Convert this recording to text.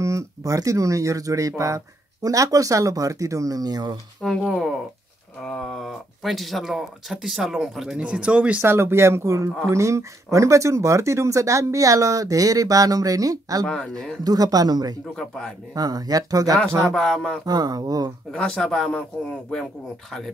भर्ती रुनु यो जोडे पाप उन आकोल सालो भर्ती रुम्नु मे हो। उनको 35 साल 36 साल भर्ती भनेपछि 24 साल बुयामको प्लुनिम भनेपछि उन भर्ती रुम छ डाम्बी आलो धेरै बानुम रे नि आल दुःख पानुम रे। दुःख पामे। ह्याठो गाठो बामा हो। घाँसा बामा को बुयामको थाले।